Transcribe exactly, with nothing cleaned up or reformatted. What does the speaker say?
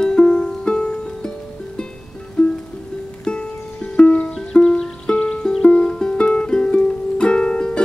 (no speech)